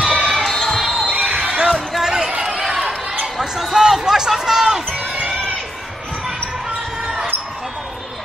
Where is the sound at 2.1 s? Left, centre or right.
Centre.